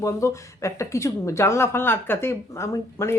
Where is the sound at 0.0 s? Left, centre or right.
Left.